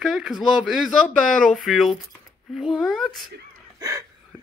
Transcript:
Because love is a battlefield. What?